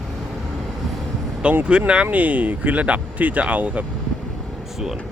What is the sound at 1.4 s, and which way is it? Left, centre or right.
Speech, right.